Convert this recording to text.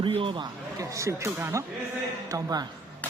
ရောပါကဲရှေ့ဖြုတ်ထားနော်တောင်ပန်။